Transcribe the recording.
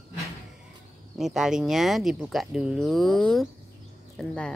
Ini talinya dibuka dulu. Bentar.